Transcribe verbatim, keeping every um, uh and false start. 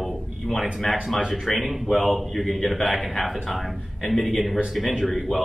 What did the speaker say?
You wanting to maximize your training, well, you're gonna get it back in half the time, and mitigating risk of injury, well,